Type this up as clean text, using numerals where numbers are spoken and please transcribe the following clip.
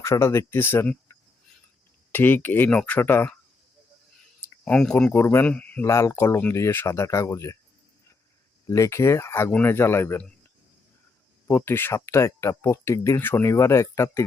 নকশাটা দেখতেছেন, ঠিক এই নকশাটা অঙ্কন করবেন লাল কলম দিয়ে সাদা কাগজে লিখে আগুনে জ্বালাইবেন। প্রতি সপ্তাহে একটা, প্রত্যেক দিন শনিবারে একটা।